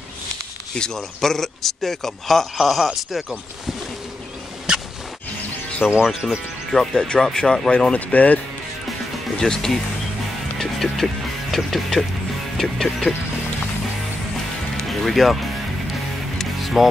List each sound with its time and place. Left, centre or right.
0.7 s a man's voice: centre
1.2 s a man's voice: centre
2.5 s speech: centre
5.8 s speech: centre
6.2 s a man's voice: centre
7.9 s speech: left
9.4 s a man's voice: centre
10.6 s music: centre
11.5 s a man's voice: centre
14.8 s music: centre